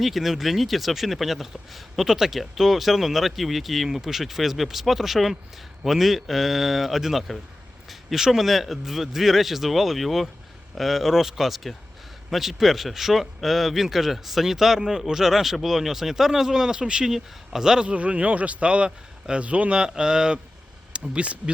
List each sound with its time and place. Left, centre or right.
0.0 s speech: centre
17.8 s a man's voice: right
19.9 s speech: centre
20.9 s speech: right